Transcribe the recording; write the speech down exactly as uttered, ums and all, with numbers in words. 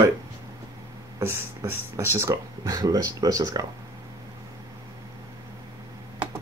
Let's, let's, let's just go. let's, let's just go.